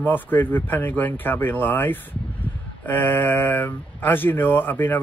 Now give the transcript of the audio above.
Off-grid with Penyglyn Cabin Life. As you know, I've been having